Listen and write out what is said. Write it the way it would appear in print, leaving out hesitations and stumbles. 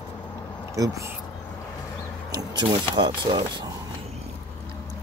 Oops. Too much hot sauce.